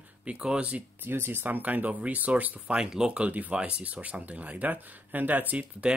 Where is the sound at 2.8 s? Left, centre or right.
Centre.